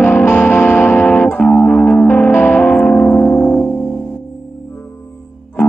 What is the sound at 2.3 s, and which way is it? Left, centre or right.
Music, left.